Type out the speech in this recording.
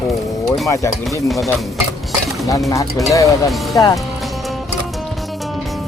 โอ้ยมาจากสุรินทร์ว่าท่าน นักๆไปเลยว่าท่าน จ้ะ